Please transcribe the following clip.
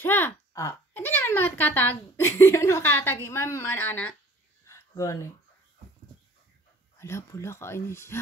Siya. Ah. Hindi naman mga katag. Ano katag? Ma'am, ana. Gani. Hala, pula ka ini siya.